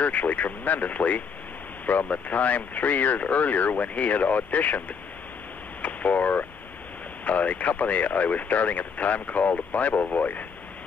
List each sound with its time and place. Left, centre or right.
0.0 s speech: left
5.8 s a sound: left
7.2 s speech: left